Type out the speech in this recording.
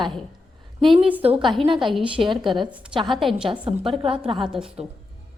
आहे. नेहमीच तो काही ना काही शेअर करत चाहत्यांच्या संपर्कात राहत असतो.